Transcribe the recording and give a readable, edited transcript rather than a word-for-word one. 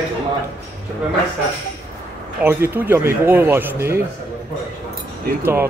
Aki tudja még olvasni, itt a